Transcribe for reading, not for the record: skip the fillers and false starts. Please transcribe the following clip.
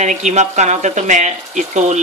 मैंने कीमा पकाना होता है तो मैं इसको